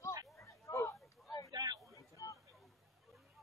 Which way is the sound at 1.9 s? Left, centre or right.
Left.